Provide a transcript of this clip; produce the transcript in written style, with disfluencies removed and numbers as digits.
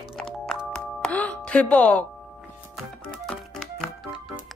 헉, 대박!